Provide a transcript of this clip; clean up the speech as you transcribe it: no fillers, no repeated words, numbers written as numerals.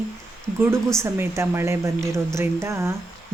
ಗುಡುಗು ಸಮೇತ ಮಳೆ ಬಂದಿರೋದ್ರಿಂದ.